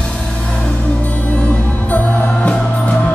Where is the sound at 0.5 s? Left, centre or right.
Left.